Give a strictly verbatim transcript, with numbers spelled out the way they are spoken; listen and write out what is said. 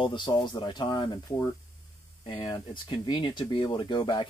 All the saws that I time and port, and it's convenient to be able to go back.